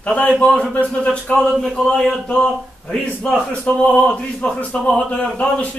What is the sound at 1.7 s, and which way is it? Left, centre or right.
A man's voice, centre.